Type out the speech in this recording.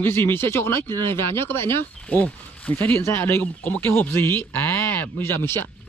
Cái gì mình sẽ cho con ếch này vào nhá các bạn nhá. Ồ, mình phát hiện ra ở đây có một cái hộp gì. À, bây giờ mình sẽ